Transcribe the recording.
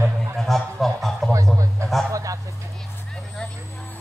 วันนี้นะครับก็กราบขอบพระคุณนะครับ